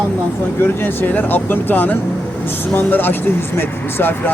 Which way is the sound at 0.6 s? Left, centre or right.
Left.